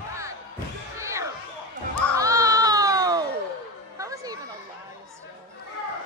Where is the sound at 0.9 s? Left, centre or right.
Centre.